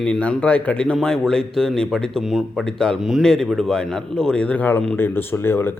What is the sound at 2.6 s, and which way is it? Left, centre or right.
Speech, centre.